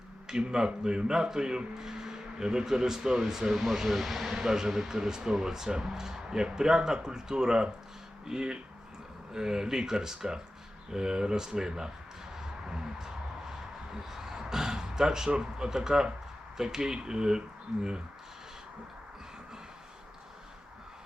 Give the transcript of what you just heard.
Кімнатною м'ятою. Використовується, може навіть використовуватися як пряна культура і лікарська рослина. От. Так що такий.